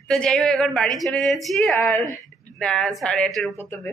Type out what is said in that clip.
তো যাই হোক, এখন বাড়ি চলে যাচ্ছি। আর না, 8:30-এর উপর তো।